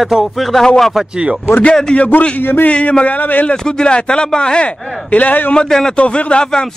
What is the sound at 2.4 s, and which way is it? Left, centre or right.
Speech, left.